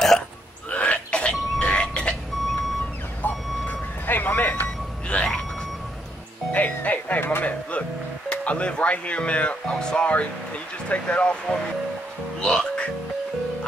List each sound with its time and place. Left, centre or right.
0.7 s burping: centre
1.6 s music: centre
3.2 s reversing beeps: left
5.0 s music: centre
6.5 s music: left
8.3 s speech: centre
12.4 s music: centre